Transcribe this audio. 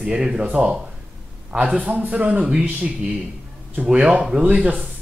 예를 들어서 아주 성스러운 의식이, 즉 뭐예요? religious.